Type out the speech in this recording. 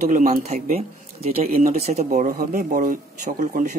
কতগুলো মান থাকবে যেটা এন নটের সাথে বড় হবে, বড় সকল কন্ডিশন।